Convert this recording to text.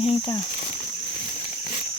แฮงจ้า